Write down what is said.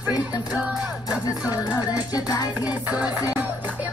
Hit the floor, drop it so low that your thighs get sore. Say,